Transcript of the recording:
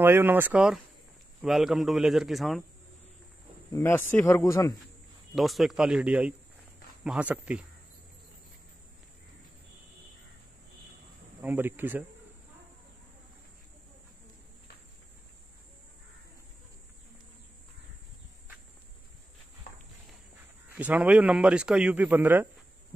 भाइयों नमस्कार, welcome to villager Kisan. Massey Ferguson 241 DI Mahashakti number 21 है। किसान भाइयों नंबर इसका UP 15।